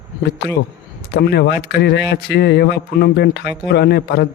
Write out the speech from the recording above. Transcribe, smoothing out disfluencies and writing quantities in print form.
મિત્રો, તમને વાત કરી રહ્યા છીએ એવા પૂનમબેન ઠાકોર અને ભરત.